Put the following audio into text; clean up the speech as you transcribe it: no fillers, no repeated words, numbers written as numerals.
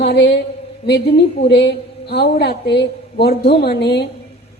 বিহারে, মেদিনীপুরে, হাওড়াতে, বর্ধমানে।